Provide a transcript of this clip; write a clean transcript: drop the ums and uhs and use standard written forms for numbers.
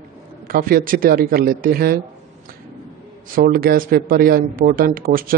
काफ़ी अच्छी तैयारी कर लेते हैं। Sold gas paper या इम्पोर्टेंट क्वेश्चन।